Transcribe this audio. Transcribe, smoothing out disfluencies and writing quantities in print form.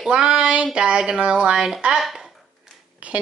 Line, diagonal line up.